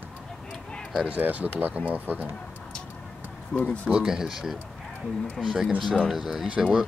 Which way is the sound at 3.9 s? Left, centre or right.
Centre.